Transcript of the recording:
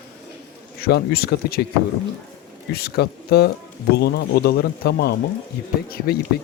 Şu an üst katı çekiyorum. Üst katta bulunan odaların tamamı ipek ve ipek.